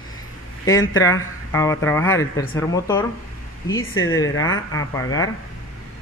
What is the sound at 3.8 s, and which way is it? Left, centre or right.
Speech, left.